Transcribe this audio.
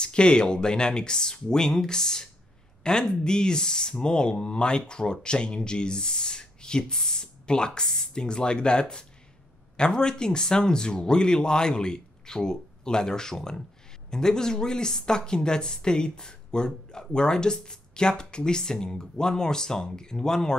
Scale, dynamic swings, and these small micro changes, hits, plucks, things like that. Everything sounds really lively through Leather Schumann. And I was really stuck in that state where I just kept listening one more song and one more.